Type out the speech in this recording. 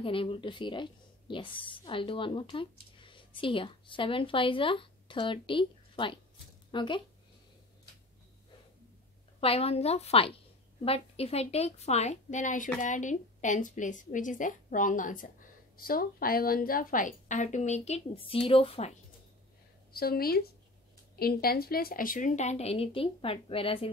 Can able to see, right? Yes, I'll do one more time. See here, 7 5s are 35. Okay, 5 ones are 5. But if I take 5, then I should add in tens place, which is a wrong answer. So 5 ones are 5. I have to make it 0 5. So means in tens place I shouldn't add anything, but whereas in